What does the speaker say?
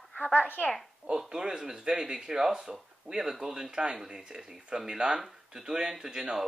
How about here? Oh, tourism is very big here also. We have a golden triangle in Italy, from Milan to Turin to Genoa.